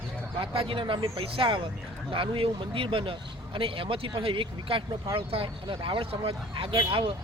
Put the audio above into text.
માતાજીના નામે પૈસા આવે, નાનું એવું મંદિર બને અને એમાંથી પછી એક વિકાસનો ફાળો થાય અને રાવળ સમાજ આગળ આવે.